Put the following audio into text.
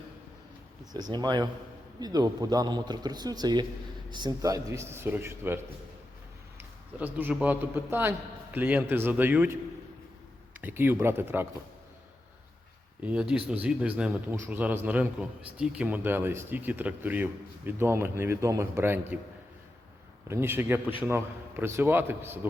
Це знімаю відео по даному тракторцю, це є Сінтай 244. Зараз дуже багато питань клієнти задають, який обрати трактор. І я дійсно згідний з ними, тому що зараз на ринку стільки моделей, стільки тракторів, відомих, невідомих брендів. Раніше, як я починав працювати після